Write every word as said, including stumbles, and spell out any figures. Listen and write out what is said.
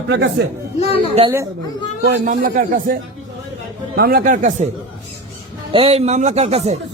আপনার কাছে? তাহলে কই মামলা কার কাছে? মামলা কার কাছে? ওই মামলা কার কাছে?